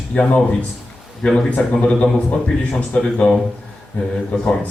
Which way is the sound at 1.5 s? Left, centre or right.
Left.